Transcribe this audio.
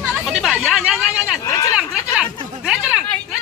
O diba? Yan, yan, yan, yan, yan. Diretso lang, diretso lang. Diretso lang.